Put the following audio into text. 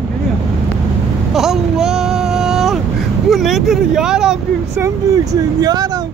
Allah! Bu nedir ya Rabbim, sen büyüksün ya Rabbim.